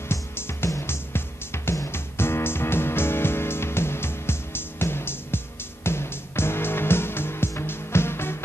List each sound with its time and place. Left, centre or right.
0.1 s music: left